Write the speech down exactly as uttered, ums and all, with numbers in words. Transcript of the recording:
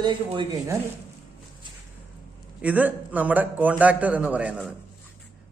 ഇതിലേക്ക് പോയി കഴിഞ്ഞാൽ ഇത് നമ്മുടെ കോണ്ടാക്ടർ എന്ന് പറയുന്നത്.